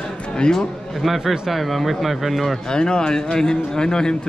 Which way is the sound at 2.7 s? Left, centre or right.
Centre.